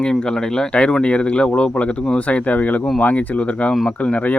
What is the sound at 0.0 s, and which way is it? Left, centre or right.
Speech, centre.